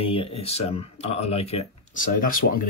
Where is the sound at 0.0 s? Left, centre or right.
Centre.